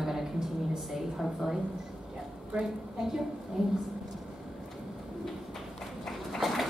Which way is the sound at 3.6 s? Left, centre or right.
Centre.